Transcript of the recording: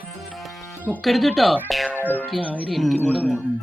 മുക്കരുത് കേട്ടോ. എനിക്ക് 1000 എനിക്കും കൂടെ വേണം.